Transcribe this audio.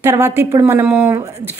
తర్వాత ఇప్పుడు మనము